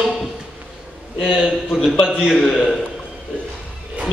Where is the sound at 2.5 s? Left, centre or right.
Centre.